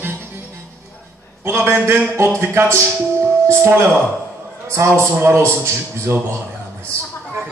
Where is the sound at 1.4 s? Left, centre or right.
Right.